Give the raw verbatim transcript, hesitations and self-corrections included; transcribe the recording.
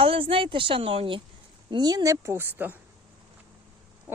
Але знаєте, шановні, ні, не пусто.